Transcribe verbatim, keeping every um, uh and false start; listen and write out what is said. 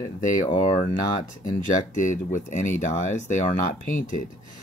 They are not injected with any dyes. They are not painted.